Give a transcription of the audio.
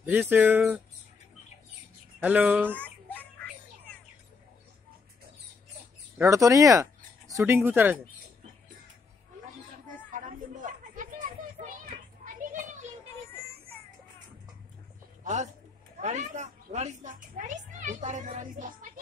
દ્રિશુ, hello. રડતો નહીં, shooting ઉતારે છે. રડીશ ના, રડીશ ના, ઉતારે છે, રડીશ ના.